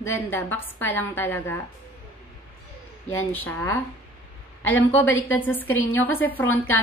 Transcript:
Ganda. Box pa lang talaga. Yan siya. Alam ko, baliktad sa screen nyo kasi front camera.